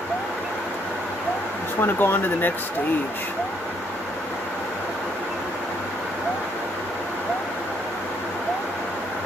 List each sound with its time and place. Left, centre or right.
1.8 s speech: left